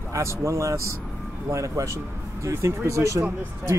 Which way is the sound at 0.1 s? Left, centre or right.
Right.